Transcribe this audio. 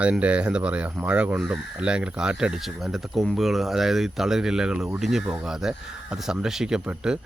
അതിന്റെ എന്താ പറയുക, മഴ കൊണ്ടും അല്ലെങ്കിൽ കാറ്റടിച്ചും അതിന്റെ കൊമ്പുകൾ, അതായത് ഈ തളിരിലകൾ ഒടിഞ്ഞു പോകാതെ അത് സംരക്ഷിക്കപ്പെട്ട്.